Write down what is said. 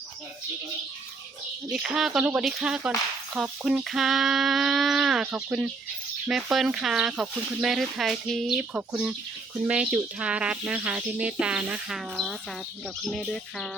สวัสดีค่ะก่อนลูกสวัสดีค่ะก่อน ขอบคุณค่ะ ขอบคุณ แม่เปิ้ลค่ะ ขอบคุณคุณแม่ฤทัยทิพย์ขอบคุณคุณแม่จุธารัตน์นะคะ ที่เมตตานะคะ สาธุกับคุณแม่ด้วยค่ะ